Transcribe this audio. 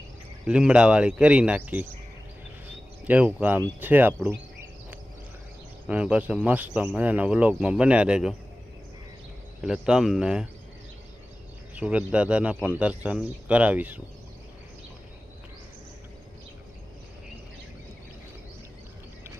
લીમડાવાળી કરી નાખી. એવું કામ છે આપણું. અને પછી મસ્ત મજાના વ્લોગમાં બન્યા રહેજો, એટલે તમને સુરત દાદાના પણ દર્શન કરાવીશું.